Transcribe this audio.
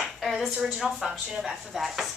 or this original function of f of x.